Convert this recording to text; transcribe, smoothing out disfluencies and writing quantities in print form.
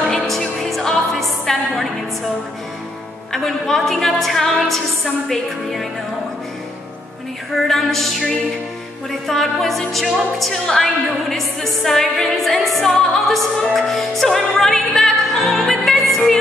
Into his office that morning, and so I went walking uptown to some bakery I know. When I heard on the street what I thought was a joke, till I noticed the sirens and saw all the smoke. So I'm running back home with this feeling.